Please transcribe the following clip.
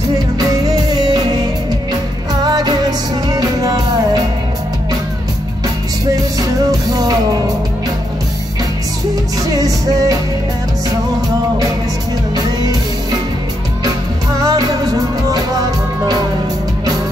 Me, I can't see the light. This baby's too cold. Sweet she say ever so long, it's killing me. I'm losing all of my mind.